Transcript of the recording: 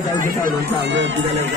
जाऊ शकता।